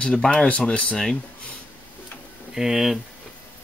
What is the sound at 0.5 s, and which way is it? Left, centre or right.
Speech, left.